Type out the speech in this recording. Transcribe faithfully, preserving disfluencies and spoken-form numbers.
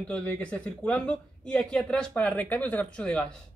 De que esté circulando, y aquí atrás para recambios de cartucho de gas.